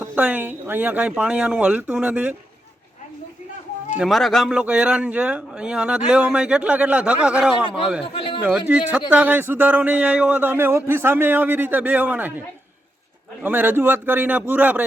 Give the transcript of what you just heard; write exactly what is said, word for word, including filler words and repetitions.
છતાંય અહીંયા કાંઈ પાણીયાનું હલતું નથી ને મારા ગામ લોકો હેરાન છે. અહીંયા અનાજ લેવામાં કેટલા કેટલા ધક્કા કરાવવામાં આવે ને હજી છતાં કાંઈ સુધારો નહીં આવ્યો તો અમે ઓફિસ સામે આવી રીતે બેહવાના છે. અમે રજૂઆત કરીને પૂરા.